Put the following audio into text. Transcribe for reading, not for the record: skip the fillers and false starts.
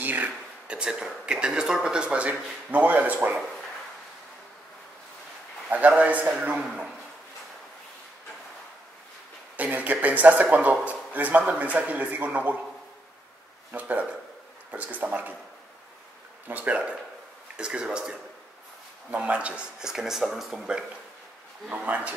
Ir, etcétera. Que tendrías todo el pretexto para decir, no voy a la escuela. Agarra a ese alumno en el que pensaste cuando les mando el mensaje y les digo no voy. No, espérate, pero es que está Martín. No, espérate, es que Sebastián. No manches, es que en ese salón está Humberto. No manches.